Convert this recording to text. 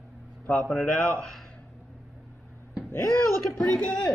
Popping it out. Yeah, looking pretty good.